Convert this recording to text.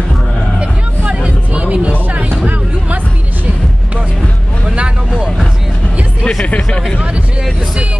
If you're part of his team and he's shouting you out, you must be the shit. But not no more. Yes, he is. All the shit. You see?